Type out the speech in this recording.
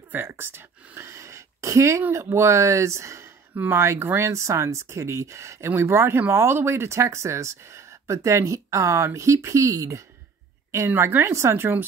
Fixed. King was my grandson's kitty, and we brought him all the way to Texas, but then he peed in my grandson's room.